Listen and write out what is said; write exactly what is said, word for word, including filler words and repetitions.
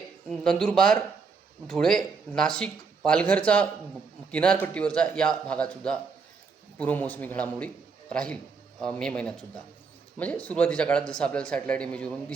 नंदुरबार, धुळे, नाशिक, पालघरचा किनारपट्टीवरचा या भागातसुद्धा पूर्वमोसमी घडामोडी राहील मे महिन्यातसुद्धा, म्हणजे सुरुवातीच्या काळात जसं आपल्याला सॅटेलाईट इमेजवरून.